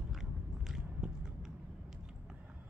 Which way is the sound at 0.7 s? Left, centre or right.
Centre.